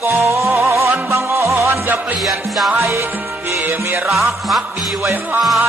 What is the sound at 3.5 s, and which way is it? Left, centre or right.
Music, right.